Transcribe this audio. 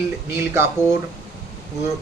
নীল কাপড়।